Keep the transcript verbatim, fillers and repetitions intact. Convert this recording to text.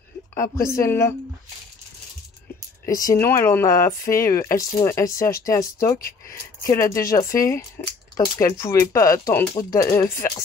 Après celle-là. Et sinon, elle en a fait, euh, elle s'est, elle s'est acheté un stock qu'elle a déjà fait parce qu'elle pouvait pas attendre de faire.